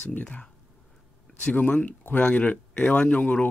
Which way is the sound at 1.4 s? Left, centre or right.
Left.